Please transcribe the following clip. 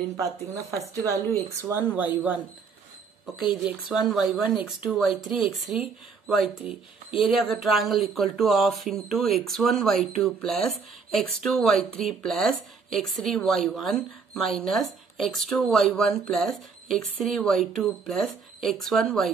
அப்படின்னு பார்த்தீங்கன்னா, first value x1 y1. Okay, இது x1 y1, x2 y3, x3 y3. Area of the triangle equal to half into x1 y2 plus x2 y3 plus x3 y1 minus x2 y1 plus x3 y2 plus x1 y.